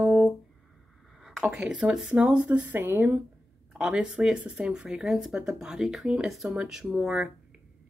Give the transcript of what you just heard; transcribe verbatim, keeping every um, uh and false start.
Okay, so it smells the same. Obviously, it's the same fragrance, but the body cream is so much more.